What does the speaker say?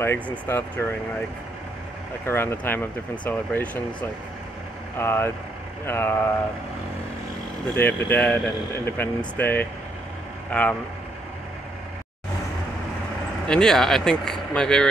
Legs and stuff during like around the time of different celebrations, like the Day of the Dead and Independence Day. And yeah, I think my favorite